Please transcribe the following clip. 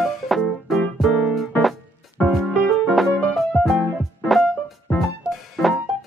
(no speech)